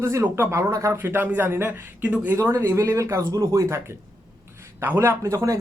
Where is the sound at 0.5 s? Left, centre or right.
Right.